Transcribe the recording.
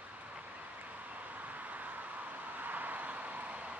(no speech)